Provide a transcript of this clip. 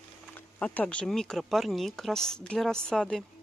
А также микропарник для рассады.